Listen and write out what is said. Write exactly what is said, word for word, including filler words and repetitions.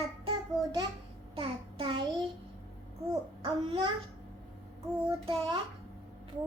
അത്ത കൂടെ തത്തായി അമ്മ കൂടെ.